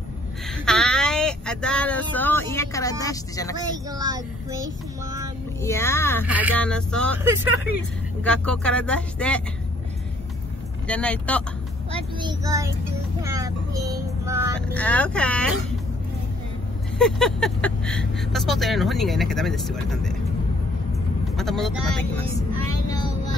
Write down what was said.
はい、アダナスを家から出してじゃなくて。 Like this, Mommy. いや、アダナスを学校から出してじゃないと。 What we going to camping, Mommy? Okay. パスポートやるの本人がいなきゃダメですって言われたんで、また戻ってまた行きます。 I know.